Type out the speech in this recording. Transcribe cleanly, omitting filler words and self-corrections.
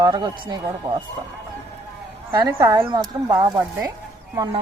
దోరగా వచ్చినాయి కూడా కోస్తాం. కానీ కాయలు మాత్రం బాగా పడ్డాయి మొన్న.